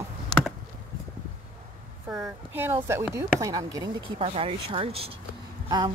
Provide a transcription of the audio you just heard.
For panels that we do plan on getting to keep our battery charged,